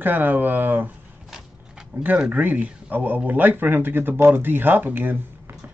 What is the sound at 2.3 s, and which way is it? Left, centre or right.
Speech, right.